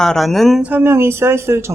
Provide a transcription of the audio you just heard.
라는 설명이 써있을